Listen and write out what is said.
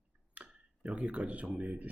여기까지 정리해 주시면.